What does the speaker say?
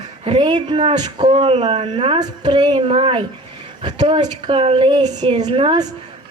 Рідна школа, нас приймай, хтось колись із нас.